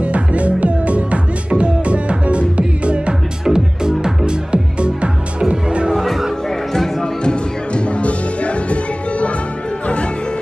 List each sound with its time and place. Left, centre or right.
0.0 s music: right
3.4 s music: right
4.3 s music: right
5.9 s music: centre
6.7 s music: centre
7.2 s music: left